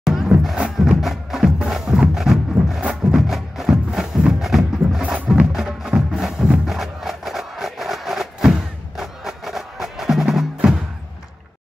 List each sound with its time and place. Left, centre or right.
0.0 s music: centre
2.8 s music: centre
3.2 s music: centre
5.0 s music: right
5.5 s music: centre